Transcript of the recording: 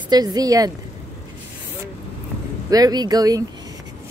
Mr. Ziad, where are we going?